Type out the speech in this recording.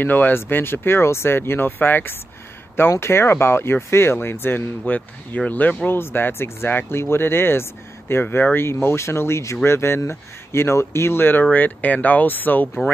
You know, as Ben Shapiro said, you know, facts don't care about your feelings. And with your liberals, that's exactly what it is. They're very emotionally driven, you know, illiterate, and also